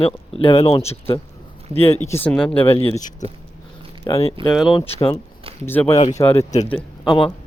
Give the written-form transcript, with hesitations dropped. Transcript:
Level 10 çıktı. Diğer ikisinden level 7 çıktı. Yani level 10 çıkan bize bayağı bir kar ettirdi. Ama